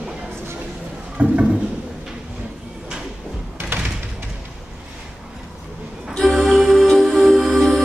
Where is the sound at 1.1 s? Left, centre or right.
Right.